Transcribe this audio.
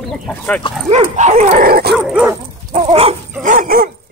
Kijk.